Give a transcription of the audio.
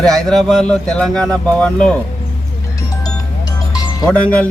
హైదరాబాద్లో తెలంగాణ భవన్లో కోడంగల్.